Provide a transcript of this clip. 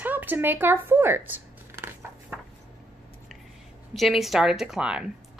Top to make our fort. Jimmy started to climb.